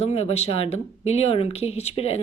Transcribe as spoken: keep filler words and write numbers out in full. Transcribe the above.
Ve başardım. Biliyorum ki hiçbir.